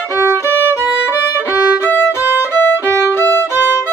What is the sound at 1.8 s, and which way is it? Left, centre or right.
Music, left.